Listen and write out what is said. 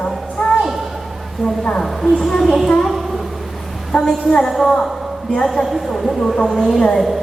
ใช่ เชื่อหรือเปล่า ไม่เชื่อเพคะ ถ้าไม่เชื่อแล้วก็เดี๋ยวจะพิสูจน์ให้ดูตรงนี้เลย